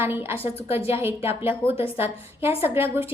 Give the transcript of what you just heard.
आणि अशा चुका ज्या आहेत त्या आपल्या होत असतात. ह्या सगळ्या गोष्टी.